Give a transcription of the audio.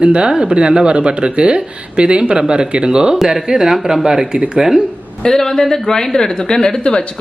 இந்த இப்படி நல்லா வறுபட்டிருக்கு. இப்போ இதையும் பிரம்ப இறக்கிடுங்கோ. இந்த இருக்குது, இதை நான் பிரம்ப இறக்கிருக்கிறேன். இதில் வந்து இந்த கிரைண்டர் எடுத்துருக்கேன், எடுத்து வச்சுக்கோ.